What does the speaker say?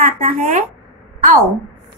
आता है औ।